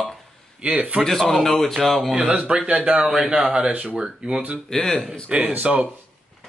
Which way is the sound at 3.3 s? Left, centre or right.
Right.